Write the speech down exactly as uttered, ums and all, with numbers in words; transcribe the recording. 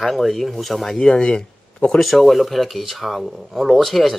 我哋已經好想買呢張先。哇！佢啲鎖位都批得幾差喎。我攞車嘅時候。